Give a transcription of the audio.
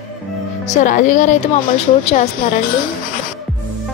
So రాజు గారు అయితే మమ్మల్ని షూట్ చేస్తున్నారండి.